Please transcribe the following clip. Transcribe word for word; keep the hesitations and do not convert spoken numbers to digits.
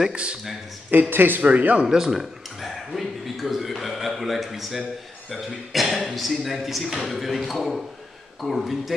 ninety-six. It tastes very young, doesn't it? Ben oui, because uh, uh, like we said, that we you see ninety-six was a very cold, cold vintage.